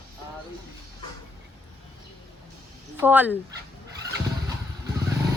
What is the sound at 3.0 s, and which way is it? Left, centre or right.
Speech, centre.